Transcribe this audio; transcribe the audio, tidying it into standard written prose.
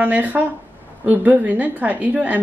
Xwe û bibînin ka îro em.